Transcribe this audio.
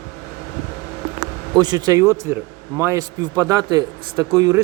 Ось оцей отвір має співпадати з такою рисочкою.